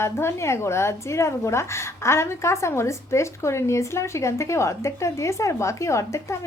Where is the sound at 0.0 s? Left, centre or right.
Left.